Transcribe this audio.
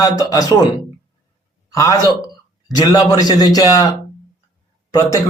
असून आज जिल्हा परिषदेच्या प्रत्येक.